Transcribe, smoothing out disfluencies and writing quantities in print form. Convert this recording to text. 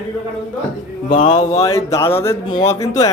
বাবা, এই দাদাদের মোয়া কিন্তু।